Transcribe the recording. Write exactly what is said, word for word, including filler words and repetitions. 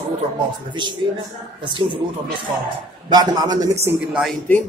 ال water bath، مفيش فيها تسخين في ال water bath خالص. بعد ما عملنا mixing للعينتين.